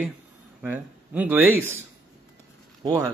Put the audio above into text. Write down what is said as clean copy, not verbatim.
Né? Inglês. Porra.